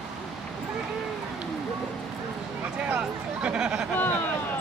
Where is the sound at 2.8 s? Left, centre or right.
Right.